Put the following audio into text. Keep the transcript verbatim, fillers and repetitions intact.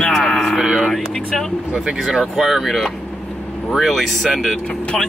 This video. You think so? I think he's gonna require me to really send it. To punch.